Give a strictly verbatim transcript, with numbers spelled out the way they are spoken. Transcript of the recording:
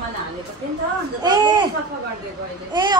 हालेको थिएँ नि त, अन्त ए। सफा गरिदिएको अहिले। ए।